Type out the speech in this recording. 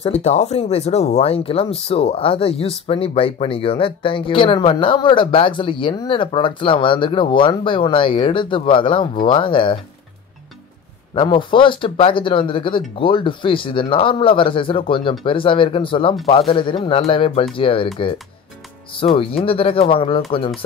With offering ப்ரைஸோட வாங்கிக்கலாம். So அதை use பண்ணி பை பண்ணிக்கோங்க. Thank you. நண்பா, நம்மளோட பேக்ஸில் என்னென்ன ப்ராடக்ட்ஸ்லாம் வந்திருக்குன்னு ஒன் பை ஒன்னாக எடுத்து பார்க்கலாம் வாங்க. நம்ம ஃபர்ஸ்ட் பேக்கேஜில் வந்திருக்குது கோல்டு ஃபிஷ். இது நார்மலாக வர சைஸோட கொஞ்சம் பெருசாகவே இருக்குன்னு சொல்லலாம். பார்த்தாலே தெரியும், நல்லாவே பல்ஜியாகவே இருக்குது. ஸோ இந்த திறக்க வாங்குறவங்க கொஞ்சம்.